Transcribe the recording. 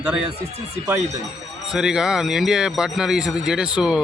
ಒಂಥರ ಶಿಸ್ತಿನ ಸಿಪಾಯಿ ಇದ್ದಂಗೆ. ಸರ್, ಈಗ NDA partner ಈ ಸತಿ JDS.